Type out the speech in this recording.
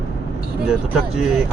이제 도착지.